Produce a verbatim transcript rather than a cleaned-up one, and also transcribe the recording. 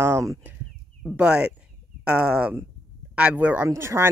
Um, but, um, I will, I'm trying.